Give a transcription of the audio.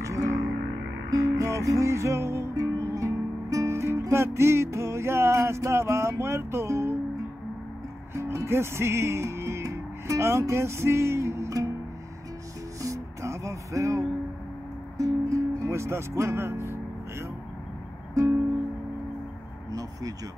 Yo, no fui yo. Patito ya estaba muerto. Aunque sí, estaba feo. Como estas cuerdas, feo. No fui yo.